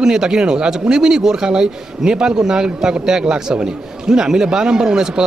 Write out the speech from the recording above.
नेता किन नहोस्, आज कुनै पनि गोर्खालाई नेपालको नागरिकताको ट्याग लाग्छ भने जुन हामीले बारम्बार 1950।